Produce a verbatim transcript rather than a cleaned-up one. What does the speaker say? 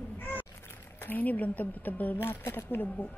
Kayaknya ini belum tebel-tebel banget, tapi udah bu.